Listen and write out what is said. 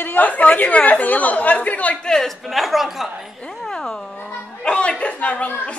Video phones were available. I was gonna go like this, but Navron caught me. Ew. I went like this, Navron.